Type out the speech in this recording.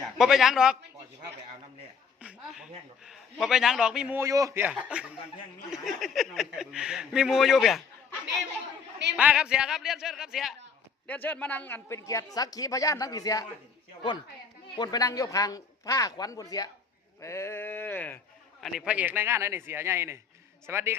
บ่เป็นหยังดอก พ่อสิพาไปเอาน้ำแร่ บ่แพงดอก บ่เป็นหยังดอก มีหมู่อยู่เพีย บึงบ้านแพงมีหลาย น้ำแร่บึงบ้านแพง มีหมู่อยู่เพีย มาครับเสี่ยครับ เรียนเชิญครับเสี่ย เรียนเชิญมานั่งอันเป็นเกียรติสักขีพยานทั้งพี่เสี่ย พุ่น พุ่นไปนั่งอยู่ข้างผ้าขวัญพุ่นเสี่ย เออ อันนี้พระเอกในงานนะนี่ เสี่ยใหญ่นี่ สวัสดี